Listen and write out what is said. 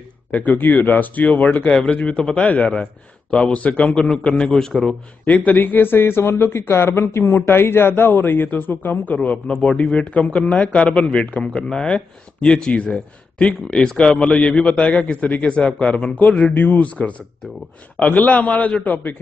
तो क्योंकि राष्ट्रीय और वर्ल्ड का एवरेज भी तो बताया जा रहा है, तो आप उससे कम करने की कोशिश करो। एक तरीके से ये समझ लो कि कार्बन की मोटाई ज्यादा हो रही है तो उसको कम करो, अपना बॉडी वेट कम करना है, कार्बन वेट कम करना है, ये चीज है। ठीक, इसका मतलब ये भी बताएगा किस तरीके से आप कार्बन को रिड्यूस कर सकते हो। अगला हमारा जो टॉपिक।